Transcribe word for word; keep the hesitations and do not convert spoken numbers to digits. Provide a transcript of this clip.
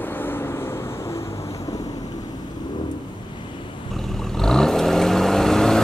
(no speech)